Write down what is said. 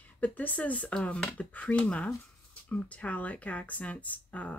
But this is the Prima Metallic Accents.